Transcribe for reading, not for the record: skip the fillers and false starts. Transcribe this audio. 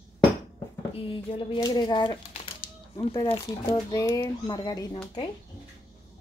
Y yo le voy a agregar un pedacito de margarina, ¿ok?